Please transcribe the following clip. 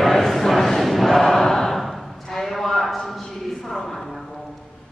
자애와 진실이 서로 만나고.